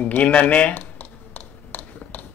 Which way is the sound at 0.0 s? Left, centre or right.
Left.